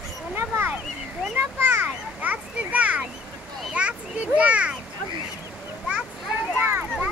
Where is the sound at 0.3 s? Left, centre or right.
Right.